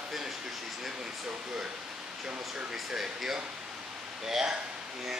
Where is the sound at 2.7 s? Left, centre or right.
Centre.